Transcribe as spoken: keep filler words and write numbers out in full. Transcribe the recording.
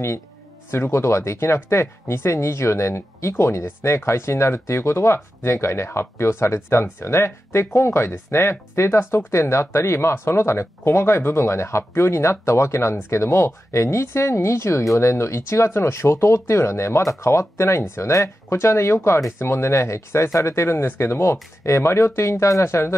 にすることができなくて、にせんにじゅうよねん以降にですね、開始になるっていうことが前回ね、発表されてたんですよね。で、今回ですね、ステータス特典であったり、まあその他ね、細かい部分がね、発表になったわけなんですけども、えにせんにじゅうよねんのいちがつの初頭っていうのはね、まだ変わってないんですよね。こちらね、よくある質問でね、記載されてるんですけども、えマリオットインターナショナルと